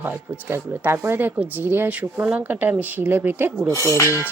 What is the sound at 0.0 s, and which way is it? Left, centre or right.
Speech, right.